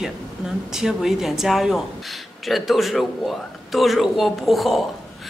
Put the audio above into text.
能贴补一点家用。这都是我，都是我不好。